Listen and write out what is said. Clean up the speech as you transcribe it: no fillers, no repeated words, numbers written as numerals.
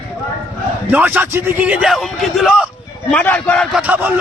নওশাদ সিদ্দিকীকে যে হুমকি দিল, মার্ডার করার কথা বলল।